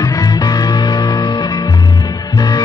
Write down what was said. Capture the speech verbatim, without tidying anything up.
(no speech)